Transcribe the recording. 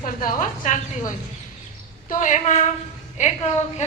સ્પર્ધાઓ ચાલતી હોય તો એમાં એક.